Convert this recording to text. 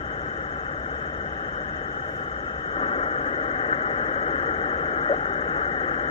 (no speech)